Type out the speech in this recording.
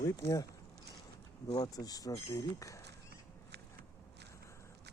Липня, 24 рік.